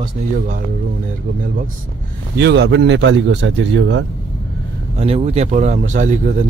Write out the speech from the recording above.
बस्ने यो घरहरू उनीहरूको मेलबक्स। यो घर पनि नेपालीको साथीहरू यो घर। अनि ऊ त्यहाँ पर हाम्रो सालीको त।